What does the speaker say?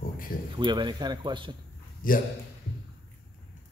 Okay. Can we have any kind of question? Yeah.